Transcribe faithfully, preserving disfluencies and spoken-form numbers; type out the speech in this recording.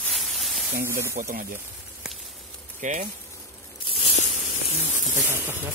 Yang sudah dipotong aja. Oke. Ini sampai ke atas ya.